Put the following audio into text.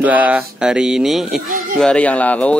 2 hari ini, 2 hari yang lalu.